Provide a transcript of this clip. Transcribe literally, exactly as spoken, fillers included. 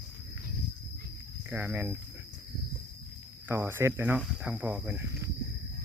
ก็แม่น ต่อเซตเลยเนาะทางพ่อเพิ่น